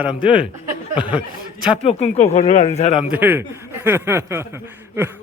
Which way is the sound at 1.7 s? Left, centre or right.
Left.